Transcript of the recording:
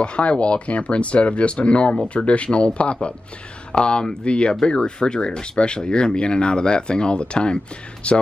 Highwall camper instead of just a normal traditional pop-up. The bigger refrigerator especially, you're going to be in and out of that thing all the time. So